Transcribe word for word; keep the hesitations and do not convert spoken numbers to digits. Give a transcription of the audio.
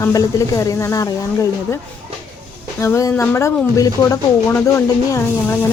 അമ്പലത്തിൽ കയറിയെന്നാണ് അറിയാൻ കഴിഞ്ഞത്. അപ്പോൾ നമ്മുടെ മുമ്പിൽ കൂടെ പോകണത് കൊണ്ട് തന്നെയാണ് ഞങ്ങളിങ്ങനെ.